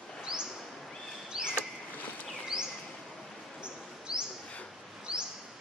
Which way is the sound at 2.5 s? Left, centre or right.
Right.